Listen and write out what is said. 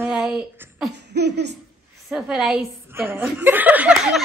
Surprise करो।